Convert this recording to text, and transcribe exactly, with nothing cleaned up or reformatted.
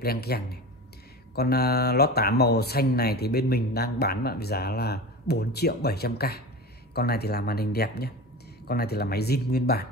Leng keng này. Con uh, lót tám màu xanh này thì bên mình đang bán với giá là bốn triệu bảy trăm k. Con này thì là màn hình đẹp nhé. Con này thì là máy zin nguyên bản.